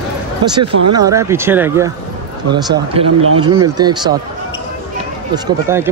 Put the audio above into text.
बस इरफान आ रहा है, पीछे रह गया थोड़ा सा, फिर हम लाउंज में मिलते हैं एक साथ। उसको पता है कि।